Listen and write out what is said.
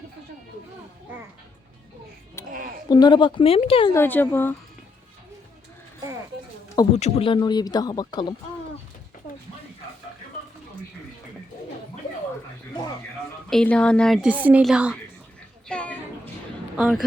Bunlara bakmaya mı geldi acaba? Abur cuburların oraya bir daha bakalım. Ela neredesin Ela?